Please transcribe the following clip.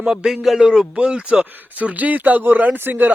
ನಮ್ಮ ಬೆಂಗಳೂರು ಬುಲ್ಸ್ ಸುರ್ಜೀತ್ ಹಾಗೂ ರಣ್ ಸಿಂಗರ್.